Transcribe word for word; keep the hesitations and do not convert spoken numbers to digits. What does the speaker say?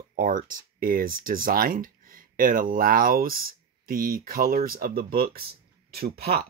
Art is designed. It allows the colors of the books to pop.